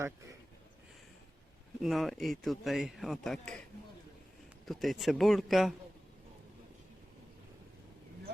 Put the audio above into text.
Tak. No i tutaj, o tak. Tutaj cebulka.